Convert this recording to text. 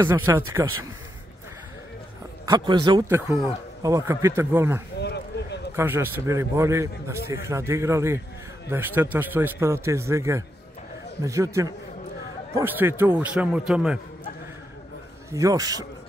Ne znam šta da ti kažem. Kako je za utehu ova kapitan golman? Kaže da ste bili bolji, da ste ih nadigrali, da je šteta što ispadate iz lige. Međutim, postoji tu u svemu tome još